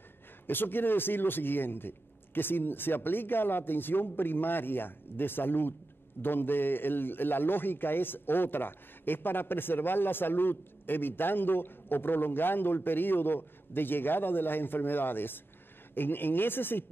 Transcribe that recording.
Eso quiere decir lo siguiente, que si se aplica la atención primaria de salud, donde la lógica es otra, es para preservar la salud, evitando o prolongando el periodo de llegada de las enfermedades. En ese